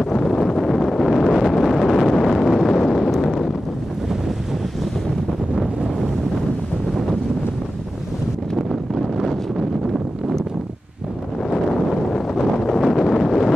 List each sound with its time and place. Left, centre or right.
0.0 s wind noise: centre
8.9 s wind noise: centre
11.5 s a sound: centre
12.6 s wind noise: centre